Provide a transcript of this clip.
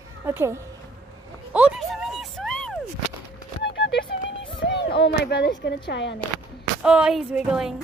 Okay. Oh, there's a mini swing! Oh my god, there's a mini swing! Oh, my brother's gonna try on it. Oh, he's wiggling.